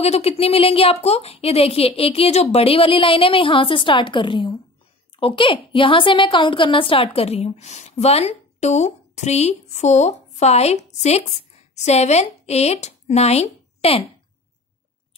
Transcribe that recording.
तो कितनी मिलेंगी आपको? ये देखिए, एक ये जो बड़ी वाली लाइन है मैं यहां से स्टार्ट कर रही हूँ। ओके, यहां से मैं काउंट करना स्टार्ट कर रही हूँ। 1 2 3 4 5 6 7 8 9 10।